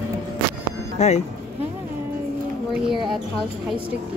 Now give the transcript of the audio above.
Hi. Hi! We're here at High Street.